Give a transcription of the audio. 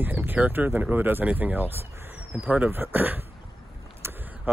And character than it really does anything else. And part of